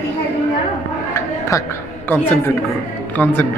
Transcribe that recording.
থাক, কনসেন্ট্রেট করো, কনসেন্ট্রেট।